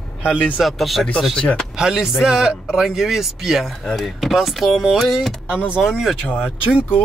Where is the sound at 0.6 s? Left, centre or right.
Centre.